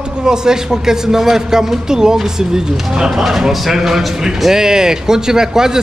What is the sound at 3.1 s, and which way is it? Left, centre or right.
A man's voice, centre.